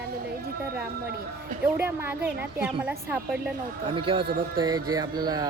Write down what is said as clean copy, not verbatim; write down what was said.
आलेलो आहे जिथं राममणी आहे. एवढ्या माग आहे ना, ते आम्हाला सापडलं नव्हतं. आम्ही केव्हाच बघतोय जे आपल्याला.